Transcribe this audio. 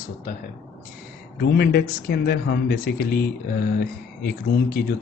होता है। Room index के अंदर हम बेसिकली एक रूम की जो